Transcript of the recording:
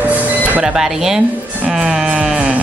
Would I buy it again?